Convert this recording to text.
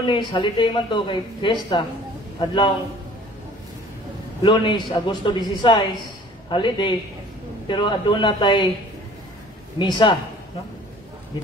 Lunes, holiday man to kay fiesta. Adlaw Lunes, Agosto 16, holiday, pero aduna tay misa, no?